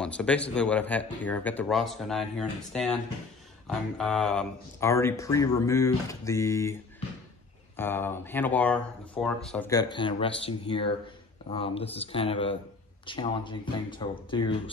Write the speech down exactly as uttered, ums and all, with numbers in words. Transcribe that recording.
So basically what I've had here, I've got the Rosco nine here in the stand. I'm um, already pre-removed the uh, handlebar and the fork, so I've got it kind of resting here. Um, this is kind of a challenging thing to do.